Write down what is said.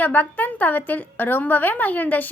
பக்தன் தவத்தில் ரொம்பவே மகிழ்ந்த.